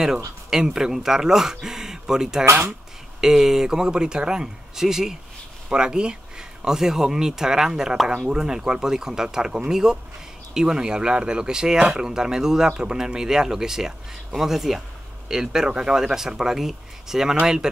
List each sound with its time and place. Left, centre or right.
0.5 s speech: centre